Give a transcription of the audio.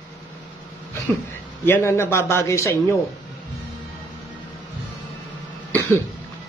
Yan ang nababagay sa inyo.